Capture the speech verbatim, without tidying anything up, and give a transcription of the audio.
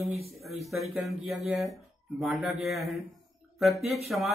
स्तरीकरण किया गया है, बांटा गया है। प्रत्येक समाज।